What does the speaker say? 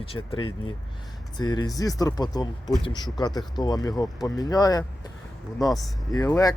Чи 3 дні цей резистор, потім шукати, хто вам його поміняє. У нас і